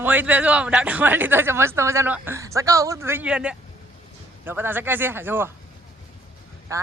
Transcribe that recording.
મોહિતભાઈ જો આમ ડાટા મારી લીધો છે, મસ્ત મજાનો સકાવ પૂરતું થઈ ગયું એને. નો પતા શકાય છે, જુઓ.